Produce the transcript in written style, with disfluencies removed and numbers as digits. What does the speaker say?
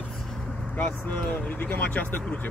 Ca să ridicăm această cruce.